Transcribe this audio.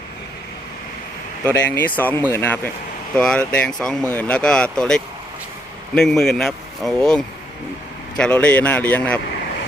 ตัวแดงนี้20,000นะครับ ตัวแดง20,000แล้วก็ตัวเล็ก10,000นะครับ โอ้โห ชาโลเล่น่าเลี้ยงนะครับ